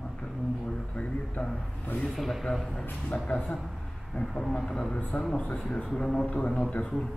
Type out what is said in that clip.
Acá rumbo hay otra grieta, atraviesa la casa en forma transversal, no sé si de sur a norte o de norte a sur.